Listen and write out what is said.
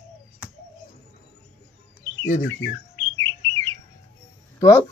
ये देखिए, तो अब।